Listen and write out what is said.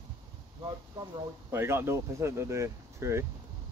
No, gone right. Well, you got 0% of the tree.